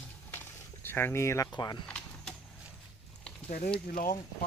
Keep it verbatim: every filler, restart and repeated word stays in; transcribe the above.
ช้างนี่รักขวาน แต่ได้คือร้อง